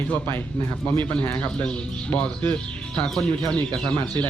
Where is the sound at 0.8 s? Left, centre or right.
Left.